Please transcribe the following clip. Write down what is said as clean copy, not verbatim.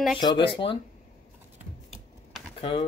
Show this one. Code.